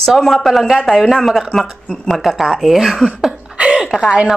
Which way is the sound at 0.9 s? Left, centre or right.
Centre.